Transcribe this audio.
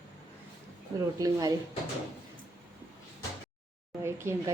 રોટલી મારી. એકી.